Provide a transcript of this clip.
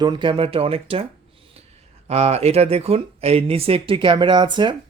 Drone ক্যামেরাটা অনেকটা। এটা দেখুন, এই নিচে একটি ক্যামেরা আছে।